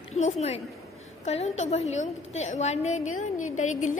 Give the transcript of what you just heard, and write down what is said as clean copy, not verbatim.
Movement. Kalau untuk volume, kita tengok warna dia dari gelap.